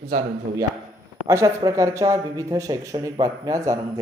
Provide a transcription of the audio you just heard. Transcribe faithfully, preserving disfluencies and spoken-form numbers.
जाणून घेऊया. अशाच प्रकारच्या विविध शैक्षणिक बातम्या जाणून.